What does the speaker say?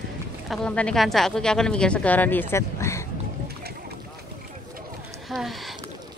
Aku ngenteni kancaku iki, aku mikir segara diset.